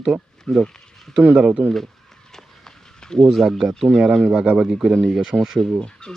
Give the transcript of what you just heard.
তো দাও, তুমি দাঁড়াও, তুমি দাঁড়াও। ও জাগা, তুমি আর আমি বাগাবাগি করে নিয়ে গিয়ে সমস্যা হইব।